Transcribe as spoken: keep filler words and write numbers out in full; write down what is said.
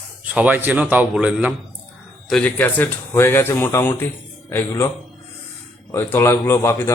সবাই চেনো, তাও বলে দিলাম। তো এই যে ক্যাসেট হয়ে গেছে মোটামুটি, এইগুলো ওই তলাগুলো বাপিদা।